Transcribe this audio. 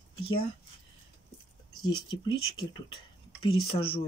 Я здесь теплички тут пересажу.